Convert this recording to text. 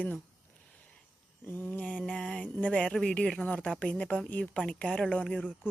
ഞാൻ ഇന്ന് വേറൊരു വീഡിയോ ഇടണമെന്ന് ഓർത്താ. അപ്പോൾ ഇന്നിപ്പം ഈ പണിക്കാരുള്ളവർക്ക് ഇവർക്ക്.